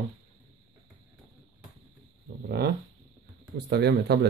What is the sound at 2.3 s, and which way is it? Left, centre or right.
Speech, right.